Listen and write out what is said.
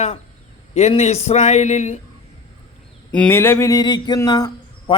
എന്ന് ഇസ്രായേലിൽ നിലവിലിരിക്കുന്ന.